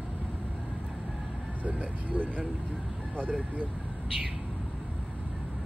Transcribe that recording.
Send that healing energy from Padre Pio.